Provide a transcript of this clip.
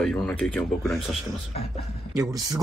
いろんな経験を僕らにさせてます。いや、これすごい。